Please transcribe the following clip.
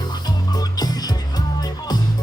Хто крутіший за айфон?